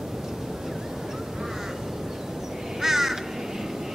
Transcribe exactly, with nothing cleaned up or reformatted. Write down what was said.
(no speech)